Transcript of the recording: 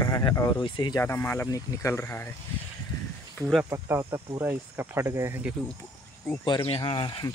रहा है और वैसे ही ज़्यादा माल अब निकल रहा है। पूरा पत्ता वत्ता पूरा इसका फट गए हैं, क्योंकि ऊपर में यहाँ।